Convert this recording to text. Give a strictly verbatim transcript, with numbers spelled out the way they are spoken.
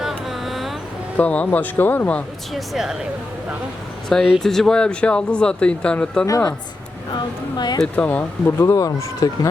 Tamam. Tamam, başka var mı? Üç yüz alayım. Tamam. Sen eğitici bayağı bir şey aldın zaten internetten, değil mi? Evet. Aldım baya. E tamam. Burada da varmış bir tekne.